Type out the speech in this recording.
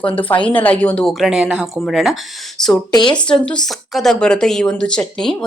ಒಂದು ಫೈನಲ್ ಆಗಿ ಒಂದು ಒಗ್ಗರಣೆಯನ್ನು ಹಾಕೊಂಡ್ಬಿಡೋಣ. ಸೊ ಟೇಸ್ಟ್ ಅಂತೂ ಸಕ್ಕತ್ತಾಗಿ ಬರುತ್ತೆ ಈ ಒಂದು ಚಟ್ನಿ.